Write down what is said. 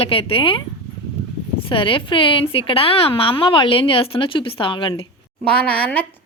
అయితే సరే ఫ్రెండ్స్, ఇక్కడ మా అమ్మ వాళ్ళు ఏం చేస్తున్నా చూపిస్తా ఆగండి. మా నాన్న.